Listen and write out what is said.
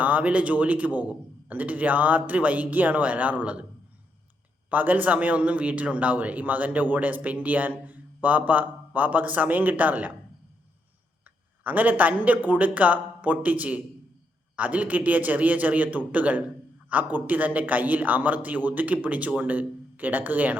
രാവിലെ ജോലിക്ക് പോകും, എന്നിട്ട് രാത്രി വൈകിയാണ് വരാറുള്ളത്. പകൽ സമയമൊന്നും വീട്ടിലുണ്ടാവില്ല. ഈ മകന്റെ കൂടെ സ്പെൻഡ് ചെയ്യാൻ വാപ്പാക്ക് സമയം കിട്ടാറില്ല. അങ്ങനെ തന്റെ കുടുക്ക പൊട്ടിച്ച് അതിൽ കിട്ടിയ ചെറിയ ചെറിയ തുട്ടുകൾ ആ കുട്ടി തന്റെ കയ്യിൽ അമർത്തി ഒതുക്കി പിടിച്ചുകൊണ്ട് കിടക്കുകയാണ്.